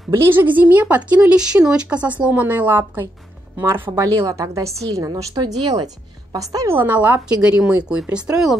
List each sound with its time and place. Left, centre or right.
0.1 s speech: right
4.0 s a woman's voice: right
5.1 s speech: right
6.3 s a woman's voice: right
6.7 s speech: right; by 8.5 s centre